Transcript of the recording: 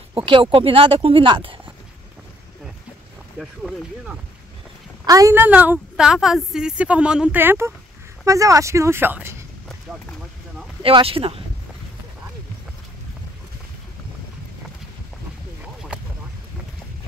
Porque o combinado é combinado. É. E a chuva vem vindo? Ainda não. Tá se formando um tempo, mas eu acho que não chove. Você acha que não vai chover, não? Eu acho que não.